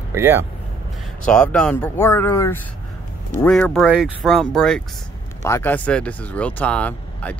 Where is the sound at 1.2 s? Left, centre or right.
Centre.